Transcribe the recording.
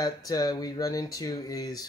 That we run into is